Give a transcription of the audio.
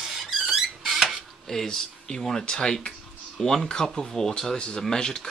Is you want to take 1 cup of water. This is a measured